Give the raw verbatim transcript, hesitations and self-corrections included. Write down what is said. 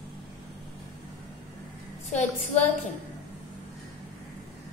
So it's working.